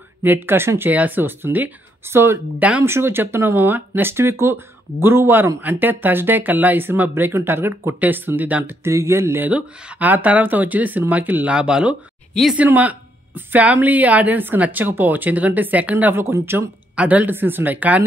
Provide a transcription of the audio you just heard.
Net collection చేయాల్సి వస్తుంది. So damn షూర్గా చెప్తున్నాము, నెక్స్ట్ వీక్ గురువారం అంటే థర్స్డే కల్లా ఈ cinema breaking target కొట్టేస్తుంది, దాంట్లో తిరిగే లేదు. ఆ తర్వాత వచ్చేది సినిమాకి లాభాలు. ఈ సినిమా ఫ్యామిలీ ఆడియన్స్కి నచ్చకపోవచ్చు, ఎందుకంటే సెకండ్ హాఫ్లో కొంచెం అడల్ట్ సీన్స్ ఉన్నాయి. కానీ